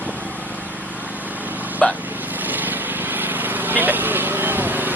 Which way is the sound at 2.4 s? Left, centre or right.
Right.